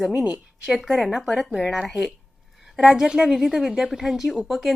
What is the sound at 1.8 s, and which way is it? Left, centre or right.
Speech, centre.